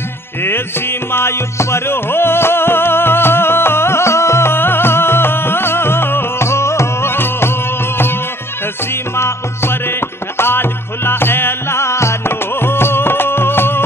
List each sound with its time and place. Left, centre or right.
1.1 s music: left
9.1 s music: left